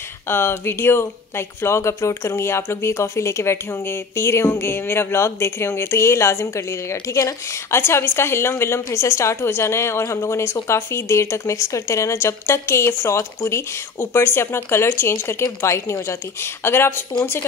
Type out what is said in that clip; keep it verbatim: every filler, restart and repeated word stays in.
Video like vlog upload करूँगी, आप लोग भी कॉफ़ी लेके बैठे होंगे, पी रहे होंगे, मेरा व्लॉग देख रहे होंगे, तो ये लाजिम कर लीजिएगा, ठीक है ना। अच्छा, अब इसका हिल्लम विल्लम फिर से स्टार्ट हो जाना है और हम लोगों ने इसको काफ़ी देर तक मिक्स करते रहना जब तक कि ये फ्रॉथ पूरी ऊपर से अपना कलर चेंज करके वाइट नहीं हो जाती। अगर आप स्पून से।